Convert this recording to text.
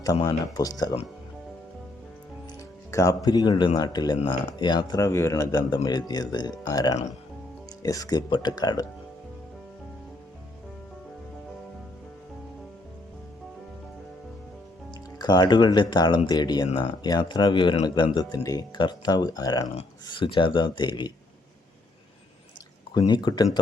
വർത്തമാന പുസ്തകം. കാപ്പിരികളുടെ നാട്ടിൽ എന്ന യാത്രാവിവരണ ഗ്രന്ഥം എഴുതിയത് ആരാണ്? SK Pottekkatt. കാടുകളുടെ താളം തേടി എന്ന യാത്രാവിവരണ ഗ്രന്ഥത്തിന്റെ കർത്താവ് ആരാണ്? സുജാത ദേവി. കുഞ്ഞിക്കുട്ടൻ.